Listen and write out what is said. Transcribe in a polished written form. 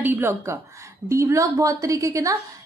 D block का। D block बहुत तरीके के ना।